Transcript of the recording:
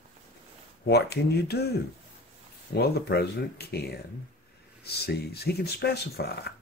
What can you do? Well, the president can seize, he can specify.